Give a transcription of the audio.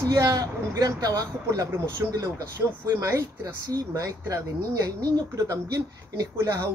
Hacía un gran trabajo por la promoción de la educación, fue maestra, sí, maestra de niñas y niños, pero también en escuelas.